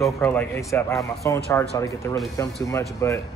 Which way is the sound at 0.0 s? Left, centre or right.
Centre.